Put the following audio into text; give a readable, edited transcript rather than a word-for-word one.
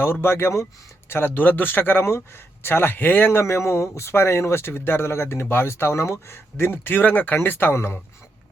దౌర్భాగ్యము, చాలా దురదృష్టకరము, చాలా హేయంగా మేము ఉస్మానియా యూనివర్సిటీ విద్యార్థులుగా దీన్ని భావిస్తూ ఉన్నాము. దీన్ని తీవ్రంగా ఖండిస్తూ ఉన్నాము.